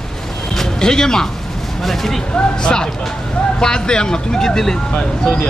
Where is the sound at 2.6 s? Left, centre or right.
Left.